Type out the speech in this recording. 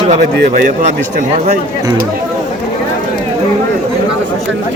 কিভাবে দিয়ে ভাই, এত না ডিস্টেন্স হয় ভাই।